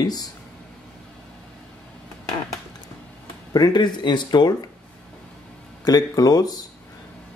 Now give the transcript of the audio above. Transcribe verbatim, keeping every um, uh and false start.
Printer is installed. Click close.